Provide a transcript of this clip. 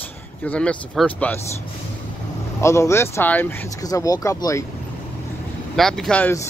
Because I missed the first bus. Although this time, it's because I woke up late. Not because